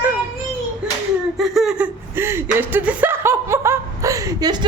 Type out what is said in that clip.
ಎಷ್ಟು ದಿವಸ ಅಮ್ಮ, ಎಷ್ಟು?